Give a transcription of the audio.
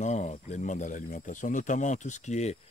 Pleinement dans l'alimentation, notamment tout ce qui est